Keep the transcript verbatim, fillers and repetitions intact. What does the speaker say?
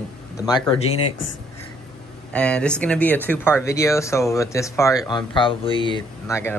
The Microgenics. And this is gonna be a two-part video, so with this part, I'm probably not gonna